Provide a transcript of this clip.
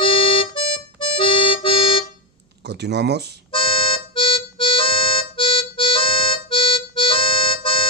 Continuamos.